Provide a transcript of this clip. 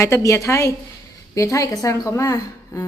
แต่เบียร์ไทย เบียร์ไทยก็สั่งเขามา